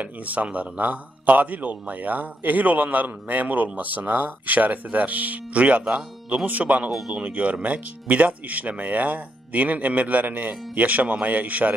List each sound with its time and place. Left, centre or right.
0.0 s a man's voice: right
6.9 s speech: centre
7.2 s a man's voice: right